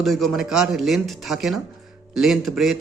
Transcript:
দৈর্ঘ্য মানে কার লেন্থ থাকে না, লেন্থ, ব্রেথ।